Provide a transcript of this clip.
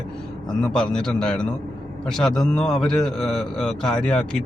അന്ന് പറഞ്ഞിട്ടുണ്ടായിരുന്നു. പക്ഷെ അതൊന്നും അവർ കാര്യമാക്കി.